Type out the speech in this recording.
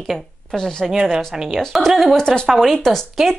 Que pues El Señor de los Anillos. Otro de vuestros favoritos que